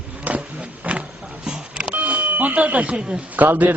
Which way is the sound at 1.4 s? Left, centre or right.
Right.